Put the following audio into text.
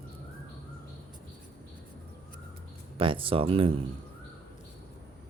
821